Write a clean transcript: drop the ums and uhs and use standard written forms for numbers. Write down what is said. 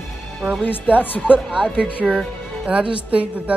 Or at least that's what I picture. And I just think that